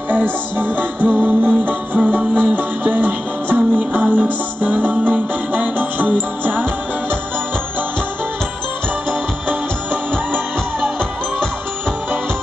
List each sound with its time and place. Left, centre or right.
0.1 s music: right